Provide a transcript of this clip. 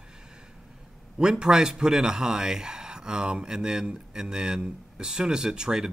When price put in a high, and then as soon as it traded